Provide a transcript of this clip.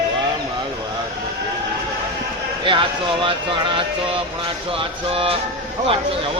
વાહ માલ વાહ. એ 700, 800, 850, 775, 800, 800.